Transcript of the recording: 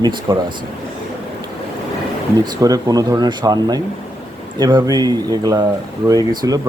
Mix করা আছে। Mix করে কোনো ধরনের সার নাই, এভাবেই এগুলা রয়ে গেছিলো।